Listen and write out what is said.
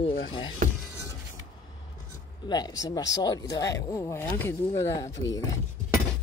Beh, sembra solido, oh, è anche duro da aprire.